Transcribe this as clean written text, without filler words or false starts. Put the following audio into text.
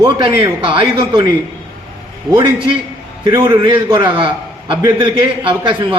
Vote అనే ఒక ఆయుధంతో ఓడించి తిరువూరు నియోజకవర్గ అభ్యర్థులకే అవకాశం ఇవ్వాలి.